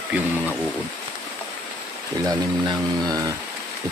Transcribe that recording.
Yung mga uod. Ilalim ng